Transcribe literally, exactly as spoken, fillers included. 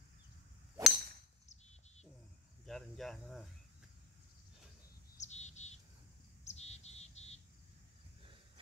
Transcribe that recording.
Giá đến giá nữa.